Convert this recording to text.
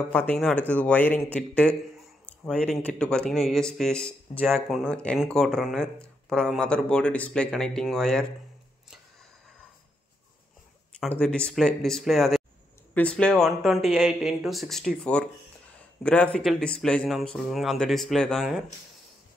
பார்த்தீங்கன்னா அடுத்தது ஒயரிங் கிட்டு. ஒயரிங் கிட்டு பார்த்தீங்கன்னா யூஎஸ்பி ஜாக் ஒன்று, என்கோடர் ஒன்று, அப்புறம் mother board, display connecting wire. அடுத்து டிஸ்பிளே அதே display 128 into 64 graphical displays நம்ம சொல்லுவாங்க, அந்த டிஸ்பிளே தாங்க.